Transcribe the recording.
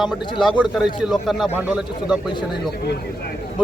टमाट्याची लागवड करायची, लोकांना भांडवलाचे सुद्धा पैसे नाही लोकांना.